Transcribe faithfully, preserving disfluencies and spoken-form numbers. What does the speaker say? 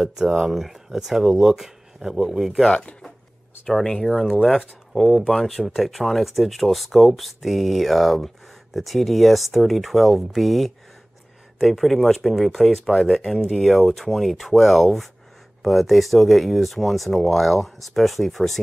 But um, let's have a look at what we got. Starting here on the left, whole bunch of Tektronix digital scopes, the, um, the T D S thirty twelve B. They've pretty much been replaced by the M D O twenty twelve, but they still get used once in a while, especially for